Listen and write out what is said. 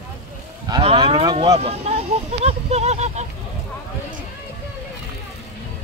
Ah, la hembra más guapa. Más guapa.